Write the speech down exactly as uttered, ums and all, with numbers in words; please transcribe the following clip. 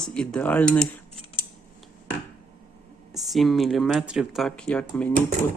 Ідеальних сім міліметрів, так як мені потрібно.